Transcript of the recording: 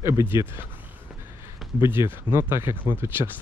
Бдит. Бдит. Но так как мы тут часто